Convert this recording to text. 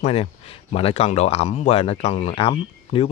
Mấy anh em, mà nó cần độ ẩm và nó cần ấm. Nếu.